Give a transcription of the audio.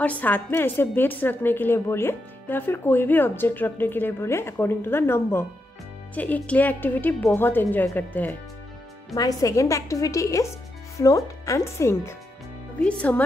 और साथ में ऐसे बीड्स रखने के लिए बोलिए या फिर कोई भी ऑब्जेक्ट रखने के लिए बोलिए according to the number. ये क्ले एक्टिविटी बहुत एंजॉय करते हैं। My second activity is float and sink. अभी समर।